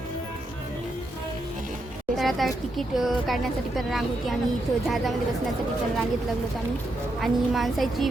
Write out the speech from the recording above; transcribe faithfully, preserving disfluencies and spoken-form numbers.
तर आता तिकीट अ, काढण्यासाठी पण रांग होती आणि इथं जहाजामध्ये बसण्यासाठी पण रांगेत लागलो होतो आम्ही आणि माणसाची.